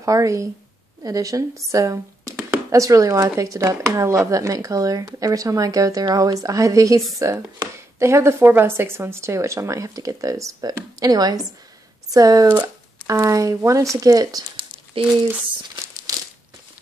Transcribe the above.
Party edition. So that's really why I picked it up, and I love that mint color. Every time I go there, I always eye these. So they have the 4x6 ones too, which I might have to get those. But anyways, so I wanted to get these.